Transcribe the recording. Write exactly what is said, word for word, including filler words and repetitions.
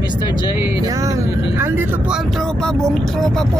Mister J. Yan. Andito po ang tropa, buong tropa po.